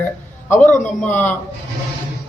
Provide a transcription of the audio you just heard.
ಅವರು ನಮ್ಮ.